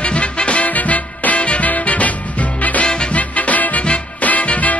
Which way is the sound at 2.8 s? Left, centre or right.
Left.